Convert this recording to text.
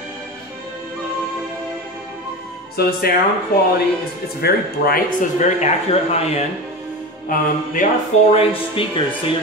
So the sound quality is it's very bright, so it's very accurate high end. They are full range speakers, so you're